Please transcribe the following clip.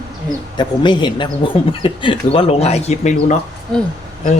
แต่ผมไม่เห็นนะผม หรือว่าลงหลายคลิปไม่รู้เนาะ เออ เออ